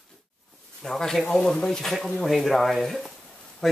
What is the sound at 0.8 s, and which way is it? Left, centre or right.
Speech, centre.